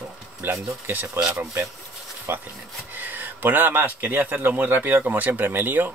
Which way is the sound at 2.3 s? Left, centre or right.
Right.